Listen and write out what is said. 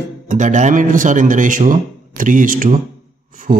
The diameters are in the ratio 3:4.